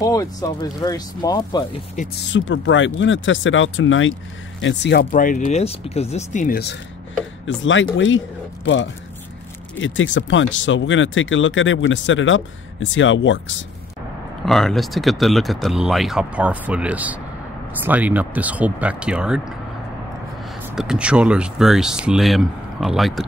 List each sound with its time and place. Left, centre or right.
0.0 s speech: centre
2.0 s speech: left
2.3 s speech: left
7.4 s speech: left
14.4 s speech: centre
20.7 s speech: centre